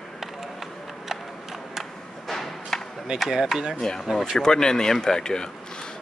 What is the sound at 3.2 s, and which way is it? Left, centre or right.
Speech, centre.